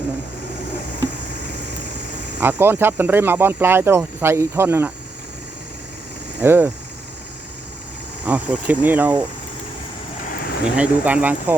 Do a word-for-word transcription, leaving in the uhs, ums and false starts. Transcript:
อาก้อนชับตันเรมาบอลปลายตรงใส่อีกท่อนหนึ่งนะ เออ เอาส่วนคลิปนี้เรา นี่ให้ดูการวางท่อ